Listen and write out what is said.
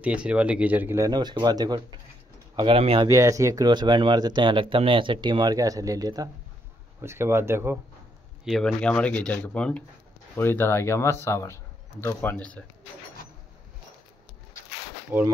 तीसरी वाली गीजर की लाइन है। उसके बाद देखो अगर हम यहाँ भी ऐसी एक क्रॉस बैंड मार देते हैं, यहाँ लगता हमने ऐसे टी मार के ऐसे ले लिया था। उसके बाद देखो ये बन गया हमारे गीजर के पॉइंट और इधर आ गया हमारा शावर दो पानी से। और।